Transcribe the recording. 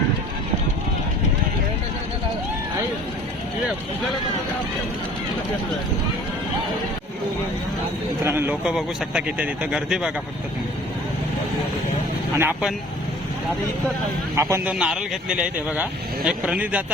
मित्रांनो, लोक बघू शकता किती आहेत इथं, गर्दी बघा फक्त तुम्ही. आणि आपण दोन नारळ घेतलेले आहेत, हे बघा, एक प्रणित.